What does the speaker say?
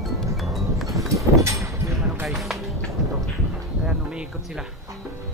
Ito po yung ano guys. Ito. Ayan, umiikot sila.